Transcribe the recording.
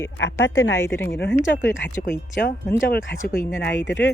아팠던 아이들은 이런 흔적을 가지고 있죠. 흔적을 가지고 있는 아이들을.